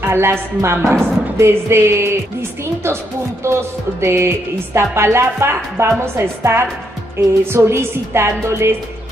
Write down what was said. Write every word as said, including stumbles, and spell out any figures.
A las mamás. Desde distintos puntos de Iztapalapa vamos a estar eh, solicitándoles.